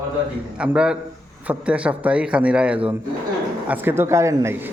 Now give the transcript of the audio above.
আমরা প্রত্যেক সপ্তাহেই খানির আয়োজন। আজকে তো কারেন্ট নাই।